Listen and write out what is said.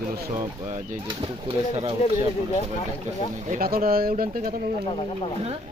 এগুলো সব যে যে পুকুরে ছাড়া হচ্ছে, আপনারা সবাই দেখতেছেন। এই কাতলটা উড়ানতে, কাতলটা উড়ান।